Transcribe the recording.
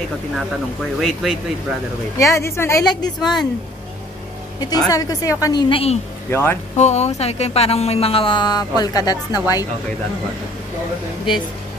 Ikaw tinatanong ko eh. Wait, wait, wait, brother, wait. Yeah, this one. I like this one. Ito yung sabi ko sa'yo kanina eh. Yon? Oo, sabi ko yung parang may mga polka dots na white. Okay, that one. This.